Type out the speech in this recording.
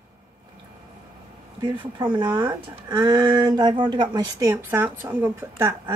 Beautiful promenade, and I've already got my stamps out, so I'm going to put that